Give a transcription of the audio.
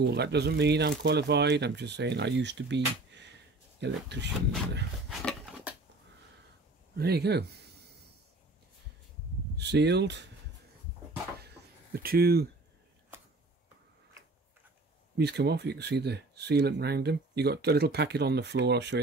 That doesn't mean I'm qualified. I'm just saying I used to be electrician. There you go. Sealed. The two these come off, you can see the sealant round them. You got a little packet on the floor, I'll show you.